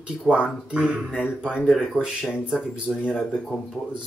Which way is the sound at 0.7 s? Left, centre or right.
Centre.